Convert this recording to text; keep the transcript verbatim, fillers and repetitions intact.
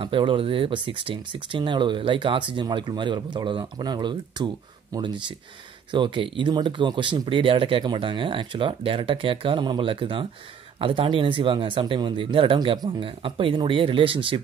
அப்போ எவ்வளோ வருது? இப்போ சிக்ஸ்டீன். சிக்ஸ்டீன்னா எவ்வளோ? Like oxygen molecule மாதிரி வரப்போகுது, அவ்வளோதான். அப்போனா எவ்வளவு? டூ. முடிஞ்சிச்சு. ஸோ ஓகே, இது மட்டும் கொஸ்டின் இப்படியே டேரெக்டாக கேட்க மாட்டாங்க. ஆக்சுவலாக டேரெக்டாக கேட்க நம்ம நம்ம லக்கு தான். அதை தாண்டி என்ன செய்வாங்க, சம்டைம் வந்து இன்டெரக்டாகவும் கேட்பாங்க. அப்போ இதனுடைய ரிலேஷன்ஷிப்.